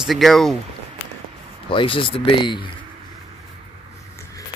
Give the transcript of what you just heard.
To go, places to be.